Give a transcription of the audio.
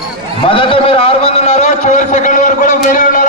మొదట మీరు 6 మంది ఉన్నారు, చివరి సెకండ్ వరకు కూడా మీరే ఉన్నారు.